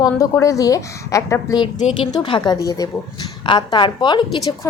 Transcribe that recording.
বন্ধ করে দিয়ে একটা প্লেট দিয়ে কিন্তু ঢাকা দিয়ে দেবো। আর তারপর কিছুক্ষণ।